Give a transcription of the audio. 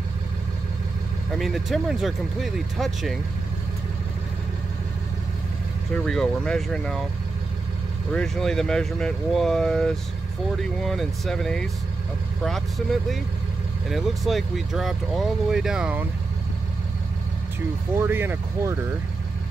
I mean, the Timbrens are completely touching. So here we go, we're measuring now. Originally the measurement was 41 and 7/8 approximately, and it looks like we dropped all the way down to 40 1/4.